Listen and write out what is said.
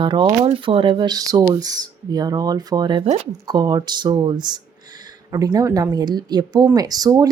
Are all forever souls, we are all forever God souls. அப்படின்னா நம்ம எப்போவுமே soul.